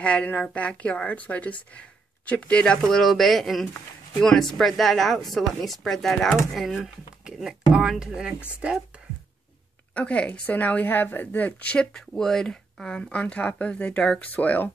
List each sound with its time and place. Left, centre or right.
0.0 s a woman's voice: centre
9.9 s a woman's voice: centre